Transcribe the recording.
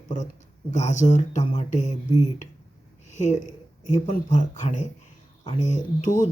परत गाजर, टमाटे, बीट हे पण खाणे आणि दूध.